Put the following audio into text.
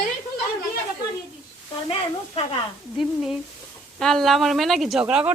তোর মেয়ের মুখ ফাঁকা। দিমনি। আল্লাহ, আমার মেয়ে নাকি ঝগড়া।